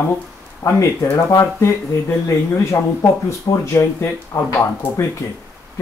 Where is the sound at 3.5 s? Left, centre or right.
Left.